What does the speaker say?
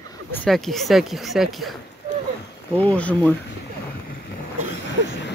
Всяких, всяких, всяких. Боже мой.